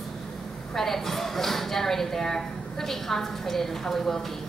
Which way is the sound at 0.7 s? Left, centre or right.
Centre.